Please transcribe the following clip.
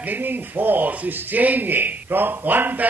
Living force is changing from one type.